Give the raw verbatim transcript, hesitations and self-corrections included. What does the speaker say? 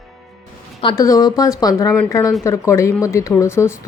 आता जवळपास पंधरा मिनिटानंतर कढईमध्ये थोडंसं.